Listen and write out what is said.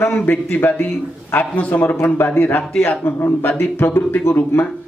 व्यक्तिवादी, आत्मसमर्पणवादी, राष्ट्रिय आत्मसमर्पणवादी प्रवृत्तिको रूपमा।